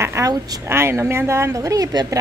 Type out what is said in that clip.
Ouch, ay, no me anda dando gripe otra.